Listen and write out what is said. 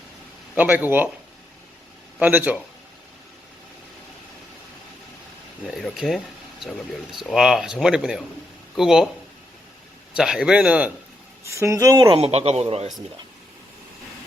깜빡이 끄고 반대쪽. 네, 이렇게 작업이 완료됐어요. 와, 정말 예쁘네요. 끄고, 자, 이번에는 순정으로 한번 바꿔보도록 하겠습니다.